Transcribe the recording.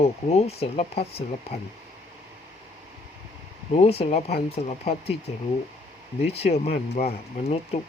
กรู้สารพัดสารพัน รู้สารพันสารพัดที่จะรู้ หรือเชื่อมั่นว่ามนุษย์ทุก